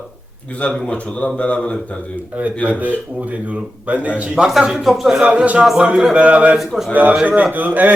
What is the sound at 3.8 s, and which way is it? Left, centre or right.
Speech, right.